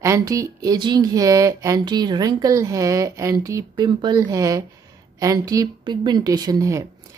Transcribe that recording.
Anti ageing है, anti wrinkle है, anti pimple है, एंटी पिगमेंटेशन है।